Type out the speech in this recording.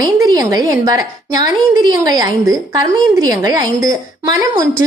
கர்மேந்திரியங்கள் என்பர். ஞானேந்திரியங்கள் 5, கர்மேந்திரியங்கள் 5. மனம் 1,